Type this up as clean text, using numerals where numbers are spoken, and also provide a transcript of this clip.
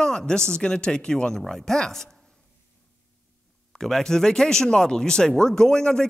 Not this is going to take you on the right path. Go back to the vacation model. You say, we're going on vacation.